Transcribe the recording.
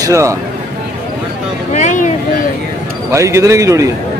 अच्छा भाई कितने की जोड़ी है?